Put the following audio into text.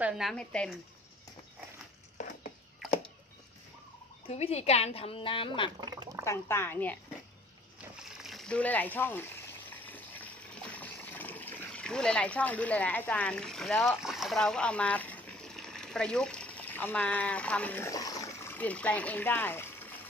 ติมน้ำให้เต็ม คือวิธีการทำน้ำหมักต่างๆเนี่ย ดูหลายๆช่อง ดูหลายๆช่องดูหลายๆอาจารย์แล้วเราก็เอามา ประยุกต์เอามาทำ เปลี่ยนแปลงเองได้